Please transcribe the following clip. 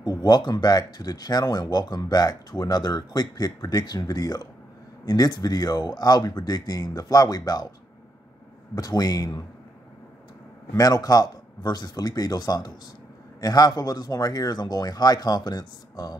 Welcome back to the channel and welcome back to another quick pick prediction video. In this video, I'll be predicting the flyweight bout between Manel Kape versus Felipe Dos Santos. And how I feel about this one right here is I'm going high confidence.